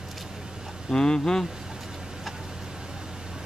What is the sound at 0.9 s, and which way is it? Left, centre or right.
Speech, centre.